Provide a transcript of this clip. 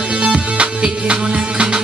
Et dans l'inconnu.